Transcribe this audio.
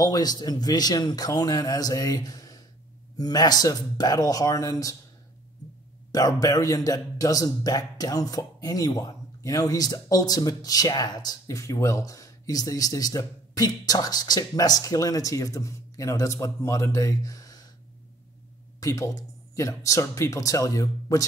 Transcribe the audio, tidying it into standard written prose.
Always envision Conan as a massive battle-hardened barbarian that doesn't back down for anyone. You know, he's the ultimate Chad, if you will. He's the peak toxic masculinity of the, you know, that's what modern day people, you know, certain people tell you, which